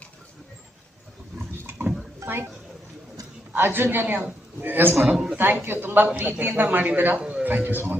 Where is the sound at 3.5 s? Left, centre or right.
Right.